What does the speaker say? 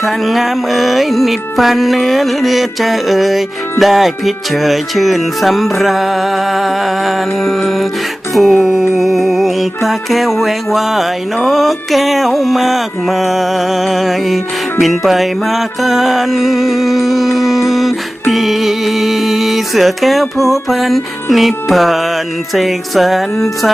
ท่านงามเอ๋ยนิพพานเนื้อเลือจะเอ่ยได้พิเชยชื่นสำราญ ฝูงพระแก้วแหวกว่ายนกแก้วมากมาย บินไปมากัน ปีเสือแก้วผู้พันนิพพานเสกสรร